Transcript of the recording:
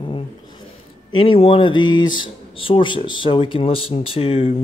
Any one of these sources. So we can listen to